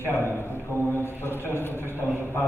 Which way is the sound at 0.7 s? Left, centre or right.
Left.